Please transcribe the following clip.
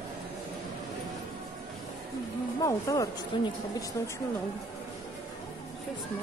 Мало товаров, что у них обычно очень много. Сейчас мало.